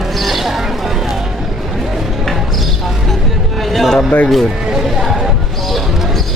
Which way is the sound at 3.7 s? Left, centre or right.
Centre.